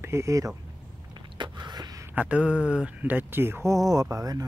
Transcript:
Phe e do. A tu da chi ho pa ve na.